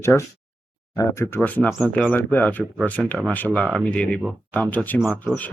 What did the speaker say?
Charge 50% আপনার দেওয়া লাগবে আর 50% মাশাআল্লাহ আমি দিয়ে দিব। দাম চাচ্ছি মাত্র।